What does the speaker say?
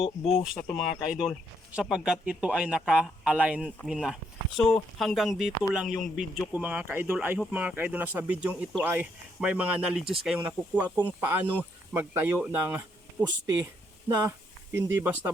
Buhos na to mga ka-idol sapagkat ito ay naka-align na. So hanggang dito lang yung video ko mga ka-idol. I hope mga ka-idol na sa video ito ay may mga knowledges kayong nakukuha kung paano magtayo ng poste na hindi basta.